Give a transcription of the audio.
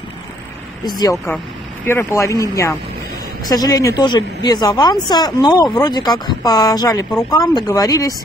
Сделка в первой половине дня. К сожалению, тоже без аванса, но вроде как пожали по рукам, договорились.